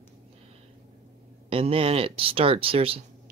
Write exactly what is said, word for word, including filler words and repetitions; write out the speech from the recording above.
And then it starts, there's